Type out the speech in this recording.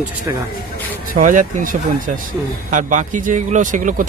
50 টাকা। 6350। আর বাকি যেগুলো সেগুলো কোথায়?